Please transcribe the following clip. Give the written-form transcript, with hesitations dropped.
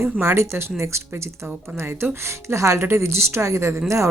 ಮಾಡಿದ ತಕ್ಷಣ next page ಇತ್ತ ಓಪನ್ ಆಯಿತು. ಇಲ್ಲ, ಆಲ್ರೆಡಿ ರಿಜಿಸ್ಟರ್ ಆಗಿರೋದ್ರಿಂದ.